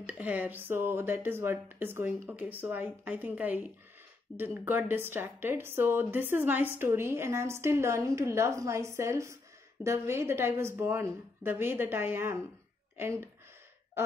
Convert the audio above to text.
Hair. So that is what is going. Okay, so I think I got distracted. So this is my story, and I'm still learning to love myself the way that I was born, the way that I am. And